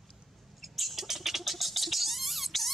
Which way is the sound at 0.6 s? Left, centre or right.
Centre.